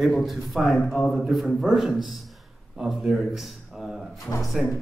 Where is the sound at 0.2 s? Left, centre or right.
Centre.